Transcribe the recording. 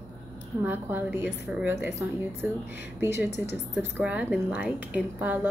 My Quality is For Real. That's on YouTube. Be sure to just subscribe and like and follow.